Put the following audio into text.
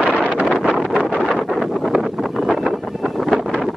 (no speech)